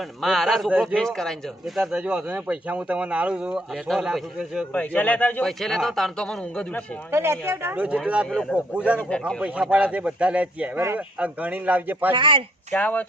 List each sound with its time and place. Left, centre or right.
0.0 s a man's voice: centre
1.6 s a man's voice: centre
1.9 s speech: centre
3.7 s a man's voice: centre
4.7 s a man's voice: left
5.4 s a man's voice: centre
7.1 s speech: right
7.8 s speech: right
9.0 s speech: centre
9.4 s speech: right
12.7 s a man's voice: left